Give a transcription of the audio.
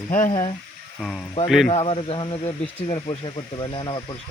হ্যাঁ হ্যাঁ, ক্লিন। আবার যখন যে বৃষ্টি যেন পরিষ্কার করতে পারে না, আবার পরিষ্কার।